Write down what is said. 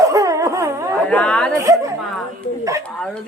அழாத சொல்லுமா.